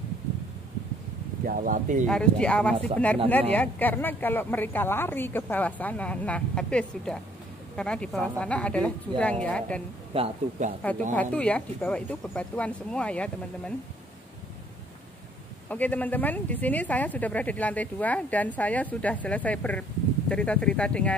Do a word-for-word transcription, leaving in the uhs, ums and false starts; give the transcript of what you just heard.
Diawati, harus diawasi benar-benar ya, karena kalau mereka lari ke bawah sana, nah habis sudah. Karena di bawah sana adalah jurang ya, dan batu-batu, batu-batu ya, di bawah itu bebatuan semua ya teman-teman. Oke teman-teman, di sini saya sudah berada di lantai dua dan saya sudah selesai bercerita-cerita dengan